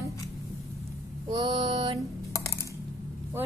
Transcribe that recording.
Wun.